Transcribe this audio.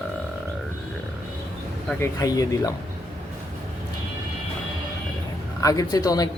তাকে খাইয়ে দিলাম। আগের চাইতে অনেক।